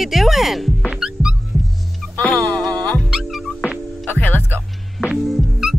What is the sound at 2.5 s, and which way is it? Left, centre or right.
Music, centre.